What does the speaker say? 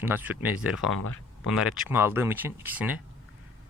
Bunlar sürtme izleri falan var. Bunlar hep çıkma aldığım için ikisini.